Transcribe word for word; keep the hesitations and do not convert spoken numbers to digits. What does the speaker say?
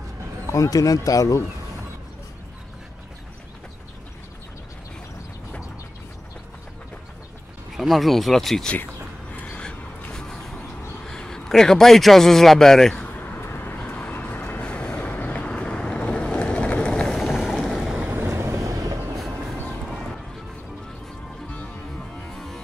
Continentalul. Și am ajuns la Țiți. Cred că pe aici au zis la bere.